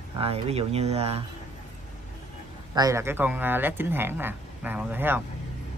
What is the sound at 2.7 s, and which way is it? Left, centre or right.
Speech, centre.